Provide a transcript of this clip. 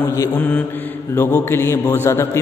ये उन लोगों के लिए बहुत ज़्यादा।